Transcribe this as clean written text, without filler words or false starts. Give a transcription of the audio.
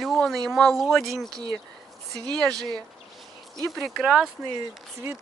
Зеленые, молоденькие, свежие и прекрасные цветы.